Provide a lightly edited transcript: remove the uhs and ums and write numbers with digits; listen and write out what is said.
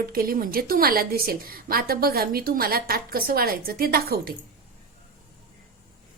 केली म्हणजे तुम्हाला दिसेल. मग आता बघा, मी तुम्हाला ताट कसं वाढायचं ते दाखवते.